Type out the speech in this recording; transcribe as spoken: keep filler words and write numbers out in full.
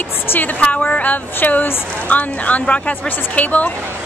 To the power of shows on, on broadcast versus cable?